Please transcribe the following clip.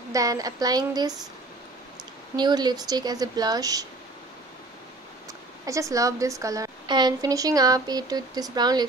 Then applying this nude lipstick as a blush. I just love this color. And finishing up it with this brown lipstick.